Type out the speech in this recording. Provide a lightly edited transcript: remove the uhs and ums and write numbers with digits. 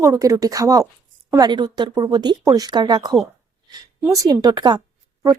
গরুকে রুটি খাওয়াও। বাড়ির উত্তর পূর্ব দিক পরিষ্কার রাখো। মুসলিম টোটকা।